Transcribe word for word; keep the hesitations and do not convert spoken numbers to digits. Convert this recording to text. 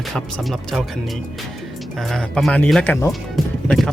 ครับสำหรับเจ้าคันนี้ อ่าประมาณนี้แล้วกันเนาะ นะครับ